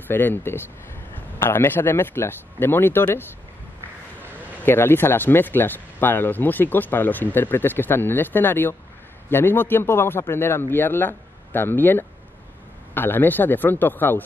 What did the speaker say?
Diferentes. A la mesa de mezclas de monitores, que realiza las mezclas para los músicos, para los intérpretes que están en el escenario, y al mismo tiempo vamos a aprender a enviarla también a la mesa de front of house.